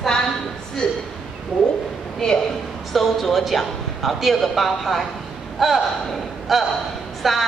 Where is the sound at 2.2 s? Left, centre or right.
Centre.